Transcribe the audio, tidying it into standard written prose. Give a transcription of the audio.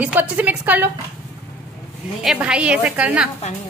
इसको अच्छे से मिक्स कर लो। ए भाई, ऐसे करना।